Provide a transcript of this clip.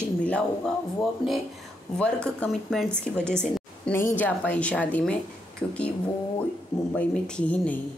मिला होगा। वो अपने वर्क कमिटमेंट्स की वजह से नहीं जा पाई शादी में, क्योंकि वो मुंबई में थी ही नहीं।